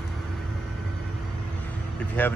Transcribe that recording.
If you have